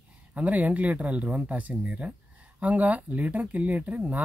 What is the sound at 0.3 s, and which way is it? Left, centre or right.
Speech, centre.